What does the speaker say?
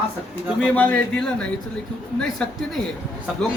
तुम्ही मला हे दिलं ना, याचं लेखी नाही, सक्ती नाही आहे. लोक.